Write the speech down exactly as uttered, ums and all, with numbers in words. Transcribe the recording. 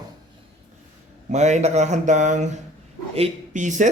May nakahandang eight pieces.